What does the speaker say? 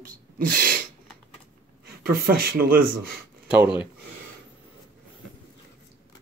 Professionalism. Totally.